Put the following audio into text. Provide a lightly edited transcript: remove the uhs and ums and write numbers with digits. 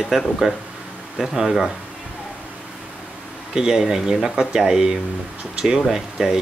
Test ok, test hơi rồi. Cái dây này như nó có chày một chút xíu đây, chày.